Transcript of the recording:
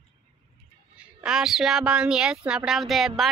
A szlaban jest naprawdę